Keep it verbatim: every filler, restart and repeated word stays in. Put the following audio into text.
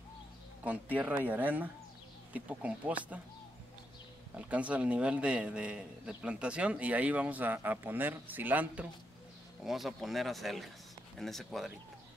Con tierra y arena, tipo composta. Alcanza el nivel de, de, de plantación y ahí vamos a, a poner cilantro, vamos a poner acelgas en ese cuadrito.